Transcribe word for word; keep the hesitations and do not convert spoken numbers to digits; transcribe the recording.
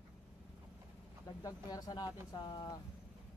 Dagdag pwersa natin sa.